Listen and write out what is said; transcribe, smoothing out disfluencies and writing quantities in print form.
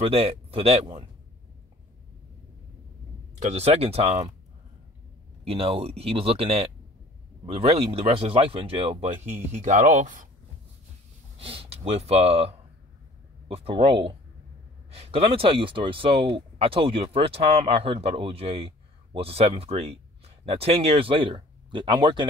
For that one. Because the second time, you know, he was looking at really the rest of his life in jail, but he got off with parole. Because let me tell you a story. So I told you the first time I heard about OJ was the 7th grade. Now, 10 years later, I'm working